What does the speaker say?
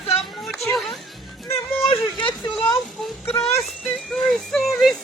Замучила. Не можу я цю лавку вкрасти. Ой, совість.